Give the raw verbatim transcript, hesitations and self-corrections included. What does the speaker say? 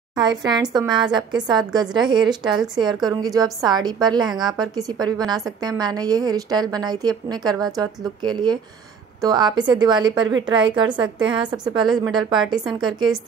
Hi friends, तो मैं आज आपके साथ गजरा hair style share करूंगी जो आप साड़ी पर, लहंगा पर, किसी पर भी बना सकते हैं। मैंने ये हेयर स्टाइल बनाई थी अपने करवा चौथ लुक के लिए, तो आप इसे दिवाली पर भी ट्राई कर सकते हैं। सबसे पहले मिडल पार्टीशन करके इस।